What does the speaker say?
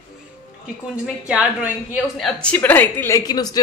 कि कुंज ने क्या ड्राइंग की है। उसने अच्छी बनाई थी लेकिन उसने।